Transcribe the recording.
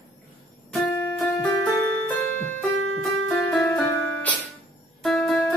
(no speech)